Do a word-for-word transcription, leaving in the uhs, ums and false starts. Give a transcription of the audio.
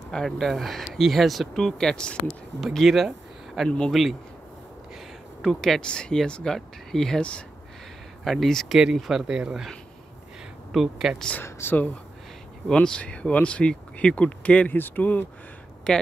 And uh, he has two cats, Bagheera and Mowgli. Two cats he has got, he has, and he's caring for their uh, two cats. So once once he, he could care his two cats.